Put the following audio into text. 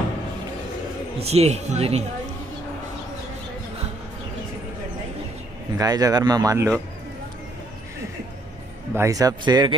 ये नहीं गाइस, अगर मैं मान लो भाई साहब शेर के।